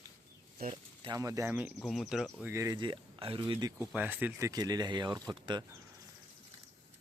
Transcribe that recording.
तर त्यामध्ये आम्ही गोमूत्र वगैरे जे आयुर्वेदिक उपाय असतील ते केलेले आहे यावर फक्त.